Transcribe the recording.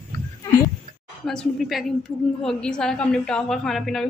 बस अपनी पैकिंग पुकिंग हो गई, सारा काम निपटा हुआ, खाना पीना भी।